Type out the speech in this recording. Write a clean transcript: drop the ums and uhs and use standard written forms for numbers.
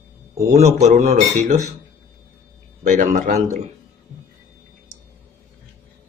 Uno por uno los hilos va a ir amarrándolo.